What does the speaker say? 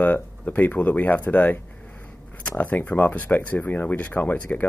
The people that we have today, I think from our perspective, we just can't wait to get going.